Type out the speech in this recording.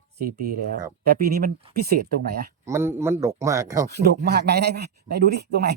4 ปีแล้ว ครับ แต่ปีนี้มันพิเศษตรงไหนอะ มันดกมากครับ ดกมากไหนไหนไหนดูดิตรงไหน